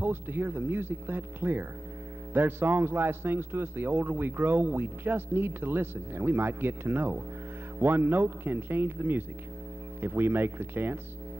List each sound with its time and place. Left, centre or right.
0.0 s a man's voice: right